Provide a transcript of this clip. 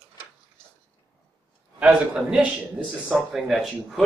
As a clinician, this is something that you could